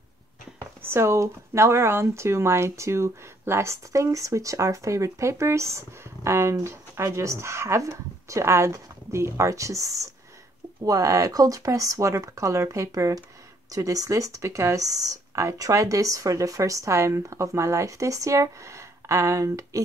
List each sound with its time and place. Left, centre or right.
0.6 s speech: right